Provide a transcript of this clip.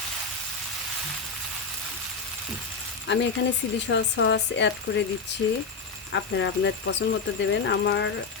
আমি এখানে chilli sauce add করে দিচ্ছি, আপনারা আপনার পছন্দ মতো দেবেন। আমার